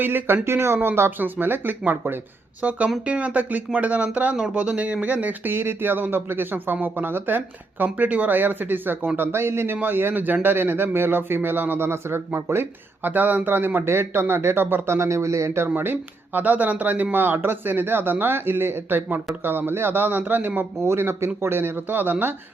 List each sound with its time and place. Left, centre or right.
0.0 s speech: right
0.4 s speech: right
2.6 s speech: right
7.9 s speech: right
13.1 s speech: right
14.9 s speech: right
20.8 s speech: right